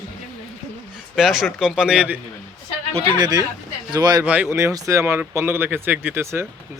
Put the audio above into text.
Parachute কোম্পানির প্রতিনিধি জুবাইর ভাই, উনি হচ্ছে আমার পণ্যগুলোকে চেক দিতেছে।